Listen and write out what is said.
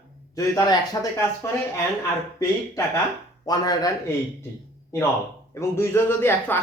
যদি তারা একসাথে কাজ করে, and are paid টাকা 180 in all, এবং দুইজন যদি 180।